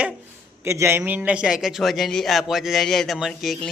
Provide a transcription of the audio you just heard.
કે જયમીનને સાયકલ 6,000ની, 5,000 લઈ, તમને કેક.